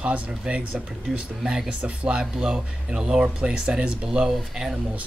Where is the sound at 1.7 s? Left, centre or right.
Right.